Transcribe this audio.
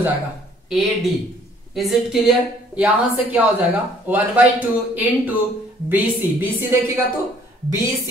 जाएगा AD। Is it clear? यहां से क्या हो जाएगा 1/2 into BC, BC देखिएगा तो BC।